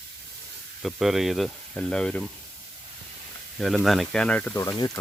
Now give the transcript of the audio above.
Prepare ചെയ്ത് എല്ലാവരും ഏലം നനയ്ക്കാനായിട്ട് തുടങ്ങിയിട്ടുണ്ട്.